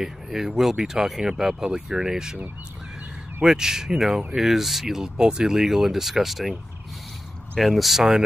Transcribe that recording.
It will be talking about public urination, which, you know, is both illegal and disgusting, and the sign